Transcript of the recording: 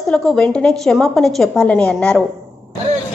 వెంటనే క్షమాపణ చెప్పాలని అన్నారు.